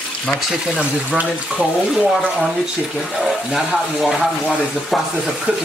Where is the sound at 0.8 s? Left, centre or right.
Centre.